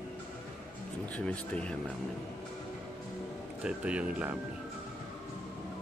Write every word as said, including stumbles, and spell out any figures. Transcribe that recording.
Yung sinistayhan namin. Ito, ito yung lobby.